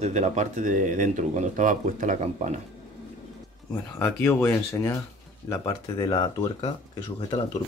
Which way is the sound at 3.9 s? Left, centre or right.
Centre.